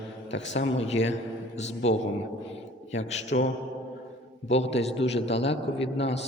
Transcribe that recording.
Так само є з Богом. Якщо Бог десь дуже далеко від нас,